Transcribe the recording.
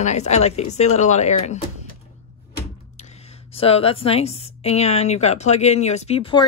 Nice. I like these. They let a lot of air in. So that's nice. And you've got plug-in USB port.